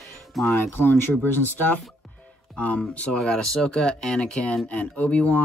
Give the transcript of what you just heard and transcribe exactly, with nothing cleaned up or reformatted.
My clone troopers and stuff. Um, so I got Ahsoka, Anakin, and Obi-Wan.